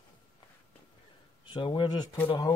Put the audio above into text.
So we'll just put a hole.